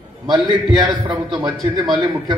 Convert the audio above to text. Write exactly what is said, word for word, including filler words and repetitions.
మళ్ళీ టీఆర్ఎస్ ప్రభుత్వం వచ్చింది, మళ్ళీ ముఖ్యమంత్రి.